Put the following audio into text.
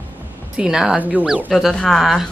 สีน่ารักอยู่ เดี๋ยวจะทา